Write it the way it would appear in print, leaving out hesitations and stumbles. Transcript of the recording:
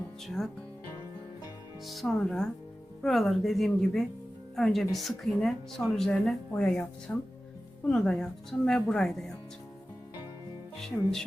Olacak. Sonra buraları dediğim gibi önce bir sık iğne, sonra üzerine oya yaptım. Bunu da yaptım ve burayı da yaptım. Şimdi.